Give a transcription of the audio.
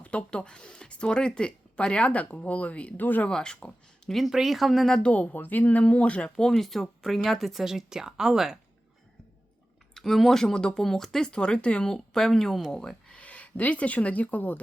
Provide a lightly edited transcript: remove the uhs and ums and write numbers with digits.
Тобто створити порядок в голові дуже важко. Він приїхав ненадовго, він не може повністю прийняти це життя. Але ми можемо допомогти створити йому певні умови. Дивіться, що на дні колоди.